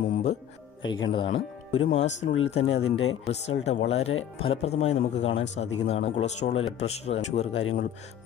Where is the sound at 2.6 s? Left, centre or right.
Left.